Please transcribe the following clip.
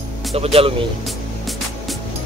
Dapat de alumínio.